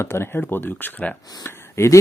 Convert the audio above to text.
ಅಂತಾನೆ ಹೇಳ್ಬೋದು ವೀಕ್ಷಕರೇ. ಇದೀಗ.